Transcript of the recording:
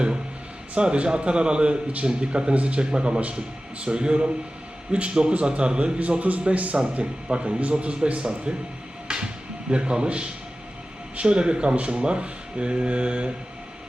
Yok. Sadece atar aralığı için dikkatinizi çekmek amaçlı söylüyorum. 3-9 atarlı 135 santim. Bakın 135 santim bir kamış. Şöyle bir kamışım var.